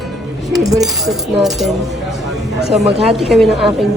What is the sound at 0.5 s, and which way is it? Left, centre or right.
Speech, centre.